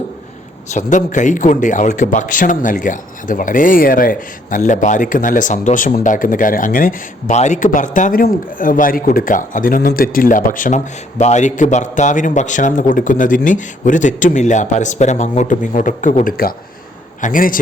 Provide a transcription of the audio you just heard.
സ്വന്തം കൈ കൊണ്ട് അവൾക്ക് ഭക്ഷണം നൽകുക. അത് വളരെയേറെ നല്ല ഭാര്യയ്ക്ക് നല്ല സന്തോഷമുണ്ടാക്കുന്ന കാര്യം. അങ്ങനെ ഭാര്യയ്ക്ക് ഭർത്താവിനും വാരി കൊടുക്കുക, അതിനൊന്നും തെറ്റില്ല. ഭക്ഷണം ഭാര്യയ്ക്ക് ഭർത്താവിനും ഭക്ഷണം കൊടുക്കുന്നതിന് ഒരു തെറ്റുമില്ല. പരസ്പരം അങ്ങോട്ടും ഇങ്ങോട്ടൊക്കെ കൊടുക്കുക. അങ്ങനെ.